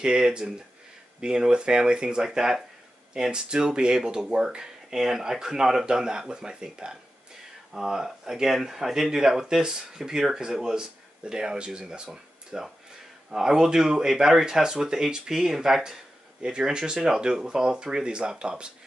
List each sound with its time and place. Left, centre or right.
0.0 s speech: centre
18.0 s speech: right